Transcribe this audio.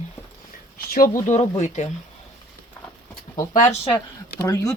Що буду робити? По-перше, пролью.